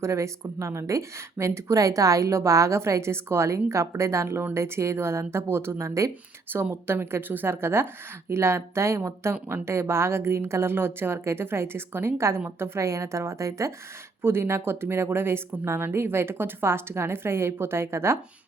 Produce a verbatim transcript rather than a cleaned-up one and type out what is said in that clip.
కూర వేసుకుంటున్నానండి. మెంతికూర అయితే ఆయిల్లో బాగా ఫ్రై చేసుకోవాలి, ఇంకా అప్పుడే దాంట్లో ఉండే చేదు అదంతా పోతుందండి. సో మొత్తం ఇక్కడ చూసారు కదా, ఇలా మొత్తం అంటే బాగా గ్రీన్ కలర్లో వచ్చే వరకు అయితే ఫ్రై చేసుకొని ఇంకా అది మొత్తం ఫ్రై అయిన తర్వాత అయితే పుదీనా కొత్తిమీర కూడా వేసుకుంటున్నానండి. ఇవైతే కొంచెం ఫాస్ట్గానే ఫ్రై అయిపోతాయి కదా.